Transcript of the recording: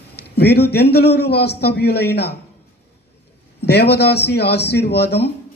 వీరు దెందులూరు వాస్తవ్యులైన దేవదాసి ఆశీర్వాదం.